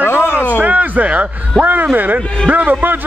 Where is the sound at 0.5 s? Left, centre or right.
Right.